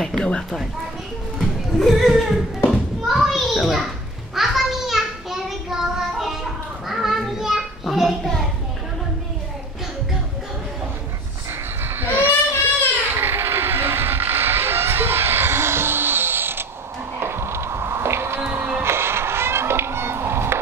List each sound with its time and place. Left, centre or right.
0.0 s a sound: centre
1.4 s speech: centre
3.1 s children playing: centre
4.4 s child singing: centre
11.8 s a sound: right
18.5 s music: right